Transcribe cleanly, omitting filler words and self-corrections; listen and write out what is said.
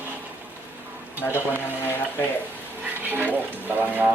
เราจะควรทำยังไงครับเป้ โอ้กำลังงาน